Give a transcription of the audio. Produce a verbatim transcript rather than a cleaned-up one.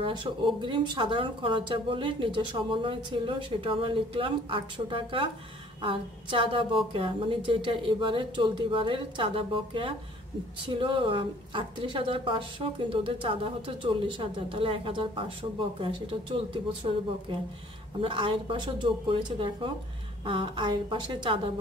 অগ্রিম সাধারণ খরচাবলীর নিচে সমন্বয় ছিল, সেটা আমরা লিখলাম আটশো টাকা। আর চাঁদা বকেয়া, মানে যেটা এবারের চলতি বারের চাঁদা বকেয়া ছিল আটত্রিশ হাজার পাঁচশো, কিন্তু ওদের চাঁদা হচ্ছে চল্লিশ হাজার, তাহলে এক হাজার পাঁচশো বকেয়া, সেটা চলতি বছরের বকেয়া। আমরা আয়ের পাশে যোগ করেছি, দেখো আয়ের পাশে চাঁদা।